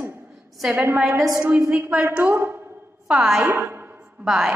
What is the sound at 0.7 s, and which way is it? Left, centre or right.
Speech, right.